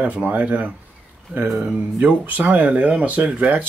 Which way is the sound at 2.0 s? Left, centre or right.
Right.